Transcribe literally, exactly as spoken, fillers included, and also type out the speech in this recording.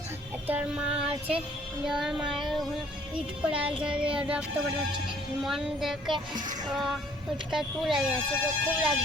তোর মা আছে, আমার মায়ের ওখানে ইট পড়ে আছে, রক্ত বেরোচ্ছে। মন দেখে ওটা তুলে যাচ্ছে, তো খুব লাগছে।